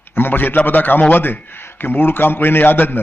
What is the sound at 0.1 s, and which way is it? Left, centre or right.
A man's voice, left.